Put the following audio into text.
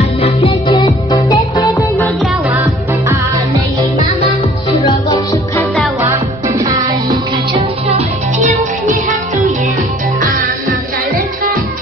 Na flecie Pepe będzie grała, ale jej mama srogo przykazała. Halinka często pięknie haftuje, a Magdalenka.